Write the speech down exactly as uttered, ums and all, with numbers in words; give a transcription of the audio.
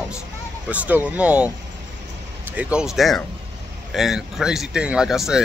But still in all, it goes down. And crazy thing, like I said,